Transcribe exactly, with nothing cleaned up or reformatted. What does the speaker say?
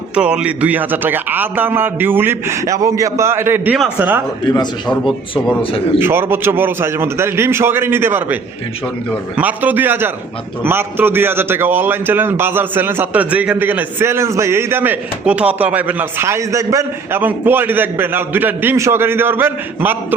Only দুই হাজার টাকা। আদানা ডিউলিপ এবং কি আপনার এটা ডিম আছে না? ডিম আছে, সর্বোচ্চ বড় সাইজের। সর্বোচ্চ বড় সাইজের মধ্যে, তাহলে ডিম সহকারে নিতে পারবে। ডিম সহ নিতে পারবে। মাত্র দুই হাজার। মাত্র। মাত্র দুই হাজার টাকা। অনলাইন চ্যালেঞ্জ, বাজার চ্যালেঞ্জ, আপনারা যেখান থেকে নেয় চ্যালেঞ্জ ভাই, এই দামে কোথাও আপনারা পাইবেন না। সাইজ দেখবেন এবং কোয়ালিটি দেখবেন, আর দুইটা ডিম সহকারে নিতে পারবেন মাত্র।